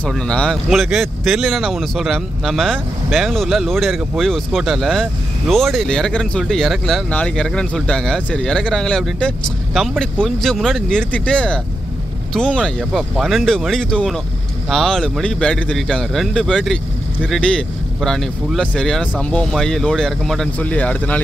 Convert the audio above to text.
சொல்லணும்னா உங்களுக்கு தெரியலன்னா நான் ஒன்று சொல்கிறேன். நம்ம பெங்களூரில் லோடு இறக்க போய் ஒஸ்கோட்டாவில் லோடு இறக்குறேன்னு சொல்லிட்டு இறக்கல, நாளைக்கு இறக்குறேன்னு சொல்லிட்டாங்க. சரி இறக்குறாங்களே அப்படின்ட்டு கம்பெனி கொஞ்சம் முன்னாடி நிறுத்திட்டு தூங்கணும். எப்போ 12 மணிக்கு தூங்கணும். 4 மணிக்கு பேட்டரி திருடிட்டாங்க. 2 பேட்டரி திருடி அப்புறம் அன்றைக்கி ஃபுல்லாக சரியான சம்பவமாகி லோடு இறக்க மாட்டேன்னு சொல்லி அடுத்த நாள்.